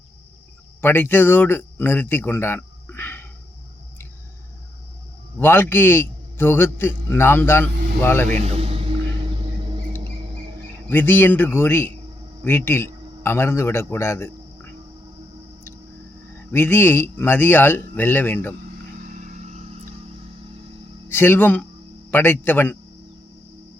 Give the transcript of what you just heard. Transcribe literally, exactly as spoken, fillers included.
படைத்ததோடு நிறுத்தி கொண்டான். வாழ்க்கையை தொகுத்து நாம் தான் வாழ வேண்டும். விதி என்று கூறி வீட்டில் அமர்ந்து விடக்கூடாது. விதியை மதியால் வெல்ல வேண்டும். செல்வம் படைத்தவன்.